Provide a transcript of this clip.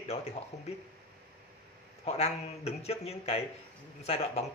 Đó thì họ không biết. Họ đang đứng trước những cái giai đoạn bóng.